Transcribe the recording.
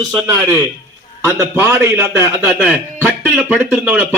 சொன்னாரு. அந்த பாடையில் அந்த அந்த அந்த கட்டில படுத்திருந்தவனை.